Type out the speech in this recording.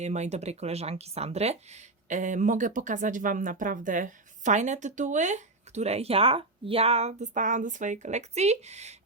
Mojej dobrej koleżanki Sandry. Mogę pokazać Wam naprawdę fajne tytuły, które ja dostałam do swojej kolekcji.